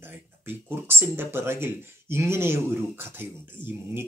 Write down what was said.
അപ്പോൾ ഈ കുർക്സിന്റെ പിറകിൽ ഇങ്ങനെ ഒരു കഥയുണ്ട്. ഈ മുങ്ങി.